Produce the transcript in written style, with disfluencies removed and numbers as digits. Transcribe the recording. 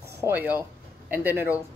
coil, and then it'll